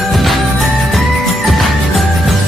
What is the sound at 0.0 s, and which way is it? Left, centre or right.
Music, centre.